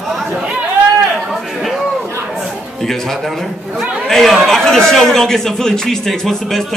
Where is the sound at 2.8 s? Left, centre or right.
Centre.